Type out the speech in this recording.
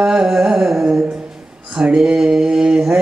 खड़े।